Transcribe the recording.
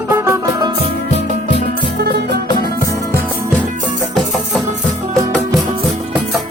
(no speech)